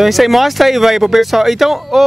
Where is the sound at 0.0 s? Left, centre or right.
Centre.